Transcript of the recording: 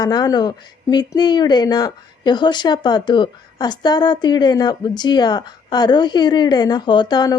హనాను, మిత్నీయుడైన యెహోషాపాతు, అష్తారోతీయుడైన ఉజ్జియా, అరోహీయుడైన హోతాను.